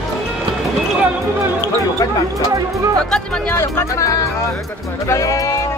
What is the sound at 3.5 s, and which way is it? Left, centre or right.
Speech, left.